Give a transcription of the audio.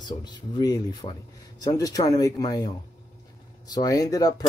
It's really funny. So I'm just trying to make my own. So I ended up